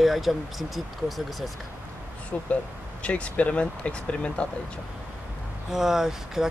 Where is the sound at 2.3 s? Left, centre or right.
Left.